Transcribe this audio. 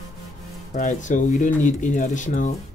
Right, so you don't need any additional.